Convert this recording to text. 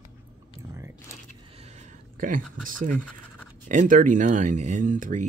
All right. Okay, let's see. N39, N3.